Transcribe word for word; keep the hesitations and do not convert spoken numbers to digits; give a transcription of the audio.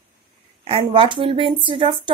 And what will be instead of